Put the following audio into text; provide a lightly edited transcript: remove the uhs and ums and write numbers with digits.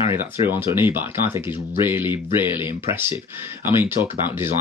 Carry that through onto an e-bike, I think is really, really impressive. I mean, talk about design.